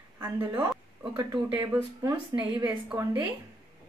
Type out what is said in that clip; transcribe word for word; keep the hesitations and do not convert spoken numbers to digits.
అందులో ఒక two table spoons నెయ్యి వేసుకోండి.